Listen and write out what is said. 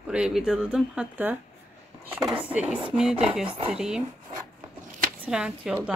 Buraya vidaladım. Hatta şöyle size ismini de göstereyim. Trendyol'dan.